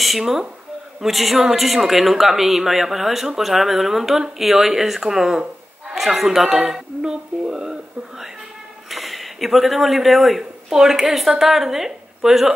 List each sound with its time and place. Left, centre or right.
0.2 s a man's voice: centre
6.7 s speech: centre
8.9 s speech: centre